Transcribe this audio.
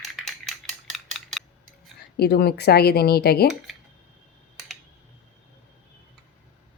ಇದು ಮಿಕ್ಸ್ ಆಗಿದೆ ನೀಟಾಗಿ.